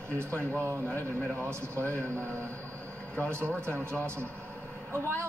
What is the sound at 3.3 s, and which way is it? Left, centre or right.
Speech, right.